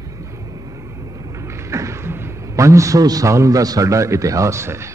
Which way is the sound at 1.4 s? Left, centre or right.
Right.